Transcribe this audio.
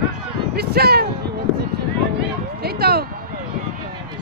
Vystřelil! Dej to!